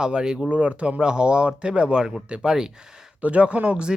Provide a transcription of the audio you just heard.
আবার এগুলোর অর্থ আমরা হওয়া অর্থে ব্যবহার করতে পারি। তো যখন।